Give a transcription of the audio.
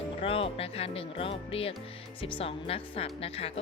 รอบนะคะ1รอบเรียก 12 นักษัตรนะคะ